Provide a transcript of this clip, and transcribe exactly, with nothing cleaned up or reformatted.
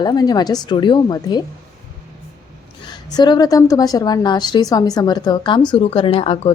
म्हणजे माझ्या स्टुडिओमध्ये. सर्वप्रथम तुम्हा सर्वांना श्री स्वामी समर्थ. काम सुरू करण्या अगोदर.